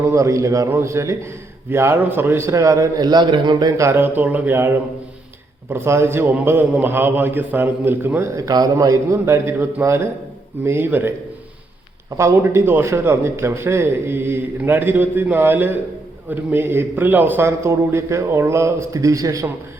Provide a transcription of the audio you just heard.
അറിയില്ല. കാരണം എന്ന് വെച്ചാൽ വ്യാഴം സർവേശ്വരകാരൻ, എല്ലാ ഗ്രഹങ്ങളുടെയും കാരകത്വമുള്ള വ്യാഴം പ്രസാദിച്ച് 9 എന്ന മഹാഭാഗ്യ സ്ഥാനത്ത് നിൽക്കുന്ന കാലമായിരുന്നു 2024 മെയ് വരെ. അപ്പോൾ അതുകൊണ്ടിട്ട് ഈ ദോഷം അവർ അറിഞ്ഞിട്ടില്ല. പക്ഷേ ഈ 2024 ഒരു ഏപ്രിൽ അവസാനത്തോടുകൂടിയൊക്കെ ഉള്ള സ്ഥിതിവിശേഷം.